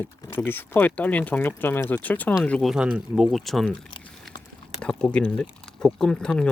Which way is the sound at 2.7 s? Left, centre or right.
Centre.